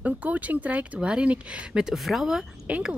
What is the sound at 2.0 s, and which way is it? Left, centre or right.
Speech, centre.